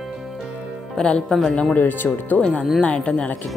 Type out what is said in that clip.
ഒരല്പം വെള്ളം കൂടി ഒഴിച്ചു കൊടുത്തു. നന്നായിട്ടൊന്ന് ഇളക്കി.